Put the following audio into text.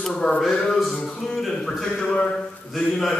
For Barbados include, in particular, the United